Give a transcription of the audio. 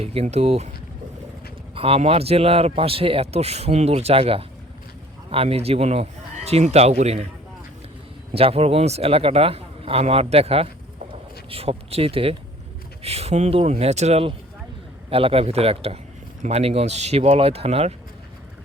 কিন্তু আমার জেলার পাশে এত সুন্দর জায়গা আমি জীবনও চিন্তাও করিনি। জাফরগঞ্জ এলাকাটা আমার দেখা সবচেয়ে সুন্দর ন্যাচারাল এলাকার ভিতরে একটা, মানিকগঞ্জ শিবালয় থানার।